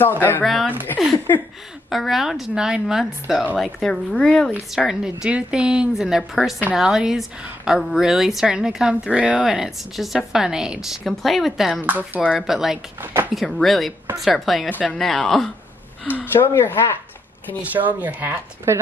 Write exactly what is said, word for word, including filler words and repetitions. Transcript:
Around, around nine months though, like they're really starting to do things and their personalities are really starting to come through, and it's just a fun age. You can play with them before, but like you can really start playing with them now. Show them your hat. Can you show them your hat? Put it